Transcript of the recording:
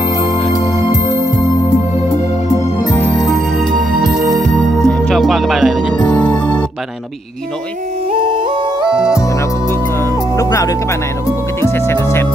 Em cho qua cái bài này rồi nhé. Bài này nó bị ghi lỗi. Nó cũng lúc nào đến cái bài này nó cũng có cái tiếng sẹt sẹt sẹt.